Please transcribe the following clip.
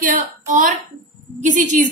और किसी चीज।